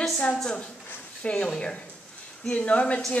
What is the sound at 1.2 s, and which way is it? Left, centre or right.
A woman's voice, left.